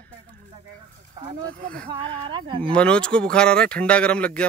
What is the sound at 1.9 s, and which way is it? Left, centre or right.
Speech, centre.